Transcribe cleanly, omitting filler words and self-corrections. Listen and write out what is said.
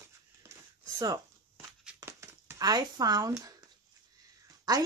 So I